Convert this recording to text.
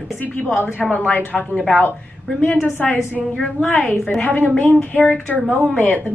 I see people all the time online talking about romanticizing your life and having a main character moment. The